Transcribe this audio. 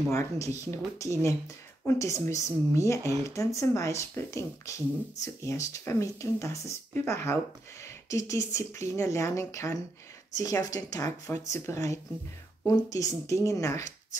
Morgendlichen Routine. Und das müssen wir Eltern zum Beispiel dem Kind zuerst vermitteln, dass es überhaupt die Disziplin erlernen kann, sich auf den Tag vorzubereiten und diesen Dingen.